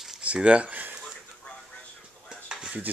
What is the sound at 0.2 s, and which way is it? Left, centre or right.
Speech, right.